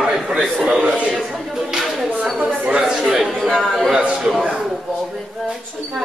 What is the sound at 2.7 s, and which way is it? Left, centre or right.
Chatter, right.